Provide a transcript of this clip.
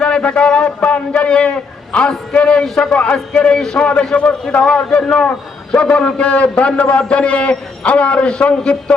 থাকার আহ্বান জানিয়ে আজকের এই সমাবেশে উপস্থিত হওয়ার জন্য সকলকে ধন্যবাদ জানিয়ে আমার সংক্ষিপ্ত।